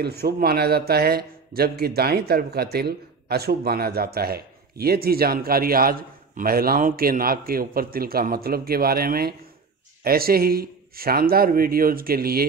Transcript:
तिल शुभ माना जाता है, जबकि दाईं तरफ का तिल अशुभ माना जाता है। ये थी जानकारी आज महिलाओं के नाक के ऊपर तिल का मतलब के बारे में। ऐसे ही शानदार वीडियोज़ के लिए।